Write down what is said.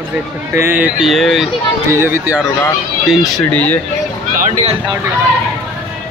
देख सकते हैं एक ये डीजे भी तैयार हो रहा, किंग्स डीजे। साउंड।